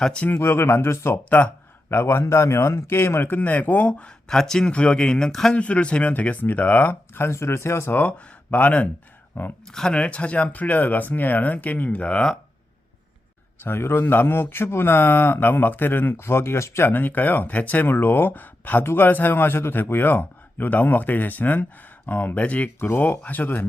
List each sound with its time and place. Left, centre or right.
0.0 s speech: centre
0.3 s speech: left
1.3 s speech: left
1.9 s a man's voice: left; by 5.5 s centre
5.5 s speech: left
7.3 s speech: left
7.9 s a man's voice: left
9.7 s speech: centre
13.6 s a man's voice: left
16.2 s speech: left
16.9 s a man's voice: left